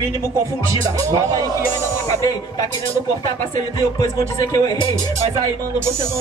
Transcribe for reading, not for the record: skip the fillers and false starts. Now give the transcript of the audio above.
Mínimo confundida. Calma aí que eu ainda não acabei. Tá querendo cortar, parceiro, e depois vão dizer que eu errei. Mas aí, mano, você não.